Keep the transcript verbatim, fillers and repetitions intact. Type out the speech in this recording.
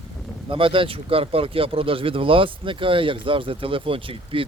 На майданчику Карпарк я продаж від власника, як завжди, телефончик під.